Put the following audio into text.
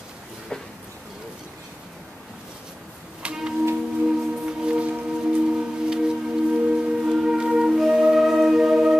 (no speech)